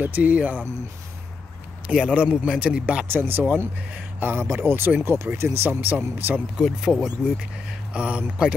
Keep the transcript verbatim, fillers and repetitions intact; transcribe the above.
Um, yeah, a lot of movement in the backs and so on, uh, but also incorporating some, some, some good forward work. Um, quite